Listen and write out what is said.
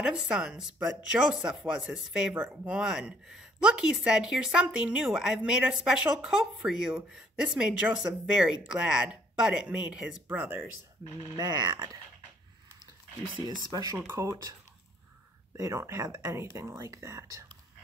Of sons, but Joseph was his favorite one. Look, he said, here's something new. I've made a special coat for you. This made Joseph very glad, but it made his brothers mad. You see his special coat? They don't have anything like that.